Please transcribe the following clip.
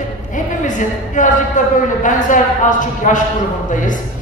Hepimizin birazcık da böyle benzer az çok yaş grubundayız.